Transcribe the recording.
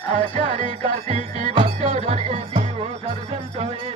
आषाढी कार्तिकी भक्त जन येती हो सदसंत.